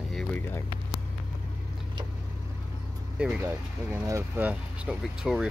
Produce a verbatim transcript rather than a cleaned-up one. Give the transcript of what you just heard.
Here we go. Here we go. We're going to have, uh, it's not Victoria.